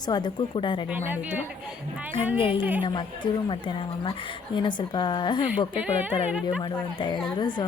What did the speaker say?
So ಅದಕ್ಕೂ ಕೂಡ ready ಮಾಡಿದರು. ಹಾಗೆ ಇಲ್ಲಿ ನಮ್ಮ ಅತ್ತಿರು ಮತ್ತು ನಮ್ಮಮ್ಮ ಏನೋ ಸ್ವಲ್ಪ ಬೊಕ್ಕೆ ಕೊಡೋ ಥರ ವೀಡಿಯೋ ಮಾಡು ಅಂತ ಹೇಳಿದ್ರು. ಸೊ.